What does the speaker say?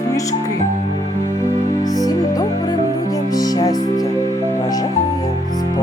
Мішки. Всім добрим людям щастя бажаю я.